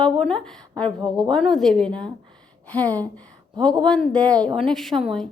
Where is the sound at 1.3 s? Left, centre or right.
Centre.